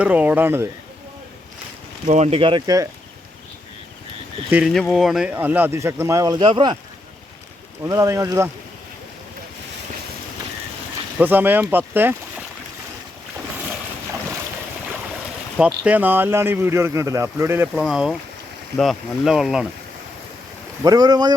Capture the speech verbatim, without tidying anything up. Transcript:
റോഡാണിത്. ഇപ്പോൾ വണ്ടിക്കാരൊക്കെ തിരിഞ്ഞു പോവാണ്. നല്ല അതിശക്തമായ വെള്ളം. ജാഫ്ര ഒന്നിറങ്ങി കാണിച്ചതാ. ഇപ്പോൾ സമയം പത്ത് പത്ത് നാലിനാണ് ഈ വീഡിയോ എടുക്കുന്നുണ്ടല്ലേ. അപ്ലോഡ് ചെയ്യൽ എപ്പോഴാണാവോ. ഇതാ നല്ല വെള്ളമാണ്. വരും വരും മതി.